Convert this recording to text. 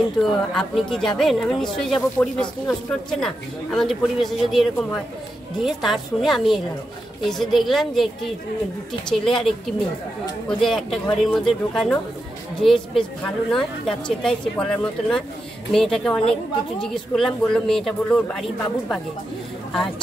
কিন্তু আপনি কি যাবেন? আমি নিশ্চয়ই যাব, পরিবেশ নষ্ট হচ্ছে না আমাদের পরিবেশে যদি এরকম হয়। দিয়ে তার শুনে আমি এলাম, এসে দেখলাম যে দুটি ছেলে আর একটি মেয়ে, ওদের একটা ঘরের মধ্যে ঢোকানো, ড্রেস বেশ ভালো নয়, যাচ্ছে তাই সে বলার মতো নয়। মেয়েটাকে অনেক কিছু জিজ্ঞেস করলাম, বললো মেয়েটা বললো ওর বাড়ি বাবুর বাগে, আর।